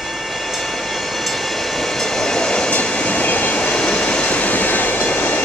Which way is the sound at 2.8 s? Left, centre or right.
Left.